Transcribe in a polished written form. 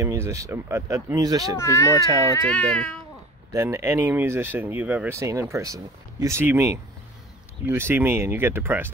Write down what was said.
A musician who's more talented than any musician you've ever seen in person. You see me. You see me and you get depressed.